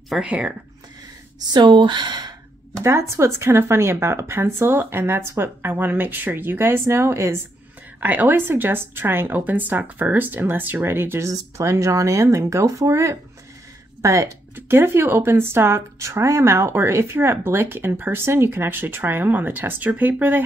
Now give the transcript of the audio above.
For hair. So that's what's kind of funny about a pencil, and that's what I want to make sure you guys know is I always suggest trying open stock first, unless you're ready to just plunge on in, then go for it. But get a few open stock, try them out, or if you're at Blick in person, you can actually try them on the tester paper they